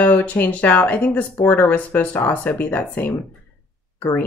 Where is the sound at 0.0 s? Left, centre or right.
Left.